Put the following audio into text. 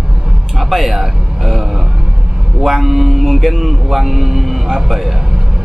Apa ya? Uang, mungkin uang apa ya?